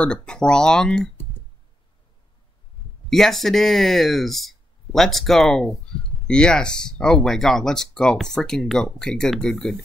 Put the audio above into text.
Prong? Yes, it is! Let's go. Yes. Oh my god, let's go. Freaking go. Okay, good, good, good.